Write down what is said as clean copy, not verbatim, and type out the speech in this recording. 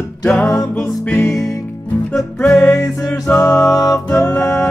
The dumb will speak the praises of the Lamb.